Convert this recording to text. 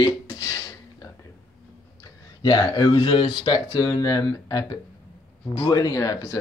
Yeah, it was a Spectre and them epic, brilliant episode.